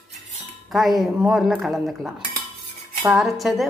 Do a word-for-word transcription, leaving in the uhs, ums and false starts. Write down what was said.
காய் மோரில் கலந்துக்கலாம். இப்போ அரைச்சது.